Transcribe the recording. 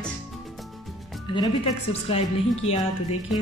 अगर अभी तक सब्सक्राइब नहीं किया तो देखें।